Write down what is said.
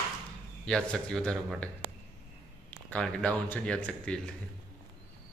યાદશક્તિ વધારવા માટે, કારણ કે ડાઉન છે ને યાદશક્તિ એટલે.